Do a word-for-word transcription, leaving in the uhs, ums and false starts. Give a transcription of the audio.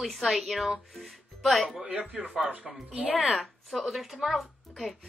Sight, you know. But Well, air purifiers coming tomorrow. Yeah, so they're tomorrow. Okay.